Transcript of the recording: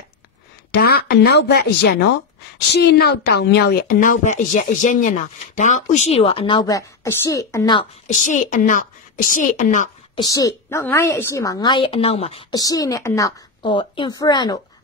ဒါအနောက်ဘက်အရပ်နော်။ရှေ့နောက်တောင်မြောက်ရဲ့အနောက်ဘက်အရပ်အရပ်မျက်နှာ။ဒါဥရှိတော့အနောက်ဘက်အရှေ့အနောက်အရှေ့အနောက်အရှေ့အနောက်အရှေ့နော်။ငါရဲ့အရှေ့မှာငါရဲ့အနောက်မှာအရှေ့နဲ့အနောက်ဟို in front တို့။